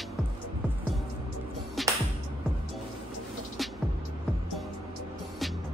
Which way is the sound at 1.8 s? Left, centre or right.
Centre.